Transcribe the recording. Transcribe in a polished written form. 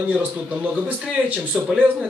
Они растут намного быстрее, чем все полезное.